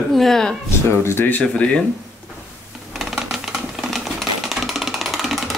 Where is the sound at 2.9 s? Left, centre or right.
Centre.